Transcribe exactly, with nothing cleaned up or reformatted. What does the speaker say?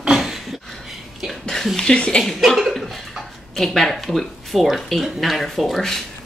Cake batter. Wait, four, eight, nine, or four.